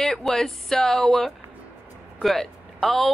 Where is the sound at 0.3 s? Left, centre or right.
Centre.